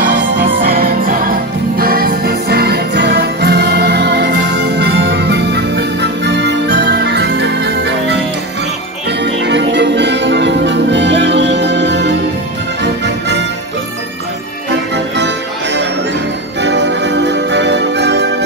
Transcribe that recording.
Must be Santa, must be Santa Claus.